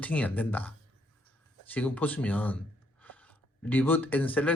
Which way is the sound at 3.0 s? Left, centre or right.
Centre.